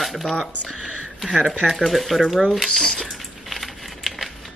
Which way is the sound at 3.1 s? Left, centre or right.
Centre.